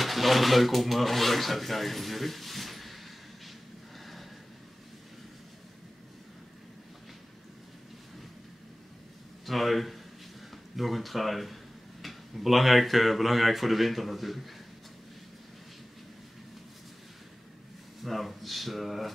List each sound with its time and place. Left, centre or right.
0.0 s speech: centre
4.0 s gasp: centre
9.5 s speech: centre
18.0 s speech: centre